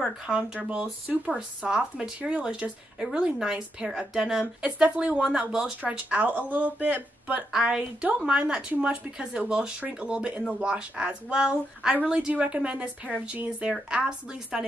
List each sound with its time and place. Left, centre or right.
0.6 s speech: centre